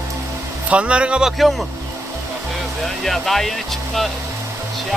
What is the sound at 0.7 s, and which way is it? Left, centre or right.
Speech, centre.